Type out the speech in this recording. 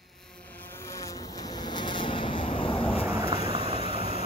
(no speech)